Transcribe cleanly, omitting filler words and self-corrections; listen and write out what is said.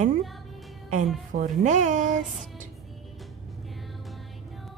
N, N for nest.